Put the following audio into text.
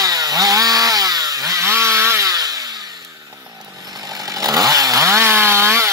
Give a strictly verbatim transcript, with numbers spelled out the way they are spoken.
(no speech)